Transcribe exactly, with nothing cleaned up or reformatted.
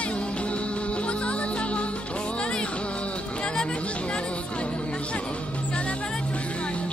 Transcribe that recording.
Qocalı cavanlı quşlara yoldu. Qələbə günlərin saydı, vətənim, qələbələrə gözün aydın.